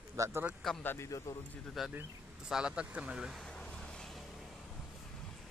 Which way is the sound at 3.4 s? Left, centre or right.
Centre.